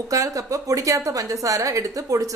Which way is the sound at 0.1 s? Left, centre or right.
Right.